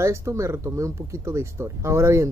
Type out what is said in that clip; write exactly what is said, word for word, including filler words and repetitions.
Esto me retomé un poquito de historia. Ahora bien,